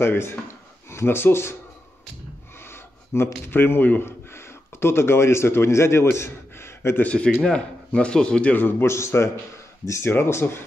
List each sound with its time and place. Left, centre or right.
0.0 s speech: left
2.7 s a sound: left
3.4 s speech: left
7.0 s speech: centre; by 10.6 s left